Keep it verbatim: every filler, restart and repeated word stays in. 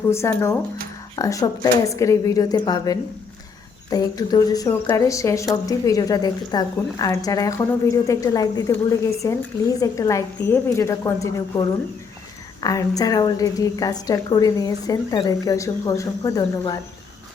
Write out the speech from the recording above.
গুছানো সবটাই আজকের এই ভিডিওতে পাবেন। তাই একটু ধৈর্য সহকারে শেষ অবধি ভিডিওটা দেখতে থাকুন। আর যারা এখনও ভিডিওতে একটা লাইক দিতে ভুলে গেছেন, প্লিজ একটা লাইক দিয়ে ভিডিওটা কন্টিনিউ করুন। আর যারা অলরেডি কাজটা করে নিয়েছেন তাদেরকে অসংখ্য অসংখ্য ধন্যবাদ।